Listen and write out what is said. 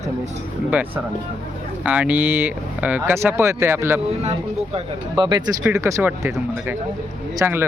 बर. सरांनी. आणि कसा पळतंय आपला बब्याचं स्पीड कसं वाटतंय तुम्हाला? काय चांगलं?